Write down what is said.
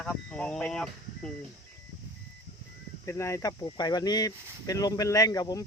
ครับมองเป็นครับ เป็นไงถ้าปลูกไผ่วันนี้เป็นลมเป็นแรงเดี๋ยวผม